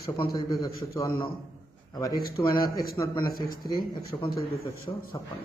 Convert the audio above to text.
150 বিয়োগ 154। আবার x two minus x naught minus x three, 150 বিয়োগ 156।